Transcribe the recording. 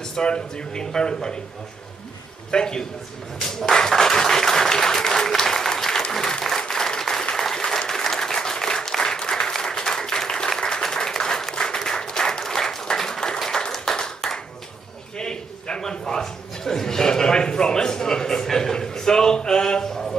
The start of the European Pirate Party. Thank you. Okay, that went fast, I promised. So.